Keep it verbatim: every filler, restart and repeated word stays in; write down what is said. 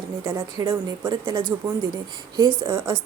त्याला खेळवणे, परत त्याला झोपवून देणे हेच असते.